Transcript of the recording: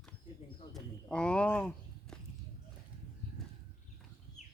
อ๋อ